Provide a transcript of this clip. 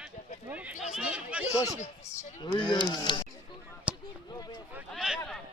Ojej.